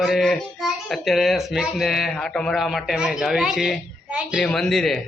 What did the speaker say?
અત્યારે સ્મિતને આટો મારવા માટે અમે જાવી છીએ શ્રી મંદિરે.